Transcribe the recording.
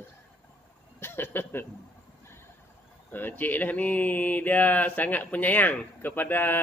Cik Elias ni dia sangat penyayang kepada